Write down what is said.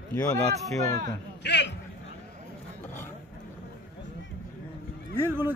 Yo'q, Latif yo'q ekan. Yil buni.